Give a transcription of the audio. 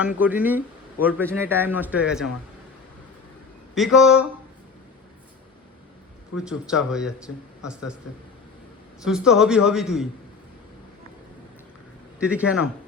স্নান করিনি, ওর পেছনে টাইম নষ্ট হয়ে গেছে আমার। পিকো পুরো চুপচাপ হয়ে যাচ্ছে আস্তে আস্তে। সুস্থ হবি হবি তুই। দিদি খেয়ে নাও।